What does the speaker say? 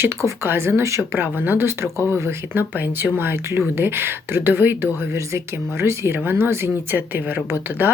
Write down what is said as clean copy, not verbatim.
Чітко вказано, що право на достроковий вихід на пенсію мають люди, трудовий договір з якими розірвано з ініціативи роботодавця.